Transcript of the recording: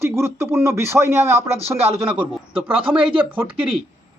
গুরুত্বপূর্ণ বিষয় নিয়ে আমি আপনাদের সঙ্গে আলোচনা করব। তো প্রথমে এই যে ফটকিরি,